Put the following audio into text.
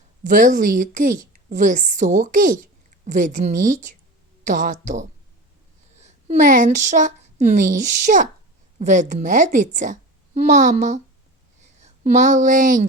Великий, високий ведмідь тато. Менша, нижча ведмедиця мама. Маленький.